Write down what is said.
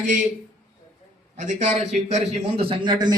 ಅಧಿಕಾರ ಸ್ವೀಕರಿಸಿ ಮುಂದೆ ಸಂಘಟನೆ.